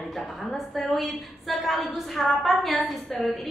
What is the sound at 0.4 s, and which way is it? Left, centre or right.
A woman's voice, centre.